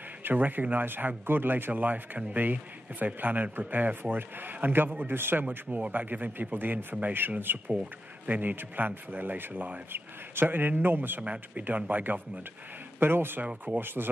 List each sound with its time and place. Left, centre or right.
0.2 s a man's voice: right
1.7 s a man's voice: right
5.4 s a man's voice: right
13.0 s a man's voice: right